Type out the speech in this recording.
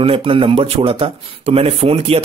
उन्होंने अपना नंबर छोड़ा था, तो मैंने फ़ोन किया।